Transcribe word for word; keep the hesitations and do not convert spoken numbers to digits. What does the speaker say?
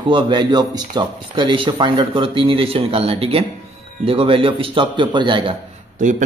Value of stock, इसका ratio find out करो, तीन ही रेशियो निकालना है, ठीक है। देखो value of stock के ऊपर जाएगा तो ये।